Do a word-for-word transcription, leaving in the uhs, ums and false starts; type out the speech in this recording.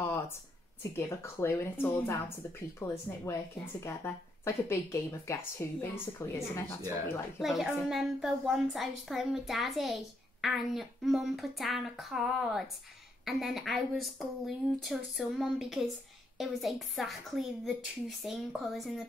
To give a clue, and it's all Mm. down to the people, isn't it, working Yeah. together. It's like a big game of Guess Who, Yeah. Yeah. basically, isn't it? That's what we Yeah. Like, I like about it. remember once I was playing with Daddy and Mum put down a card, and then I was glued to someone because it was exactly the two same colours in the